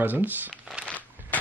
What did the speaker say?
Presence.